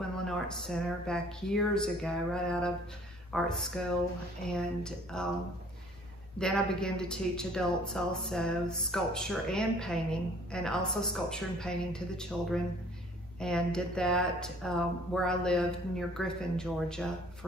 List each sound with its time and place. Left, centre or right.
0.2 s speech: centre
6.3 s speech: centre